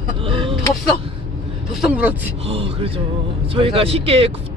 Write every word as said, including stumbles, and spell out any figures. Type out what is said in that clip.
덥석 덥석 물었지. 어, 그렇죠. 저희가 쉽게.